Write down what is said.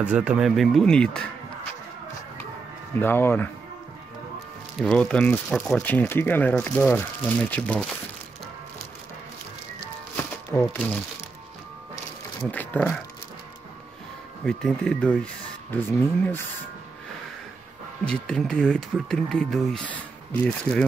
Também é bem bonito. Da hora. E voltando nos pacotinhos aqui, galera, olha que da hora. Da Matchbox. Top, mano. Quanto que tá? 82. Dos Minions. De 38 por 32. E esse quer ver?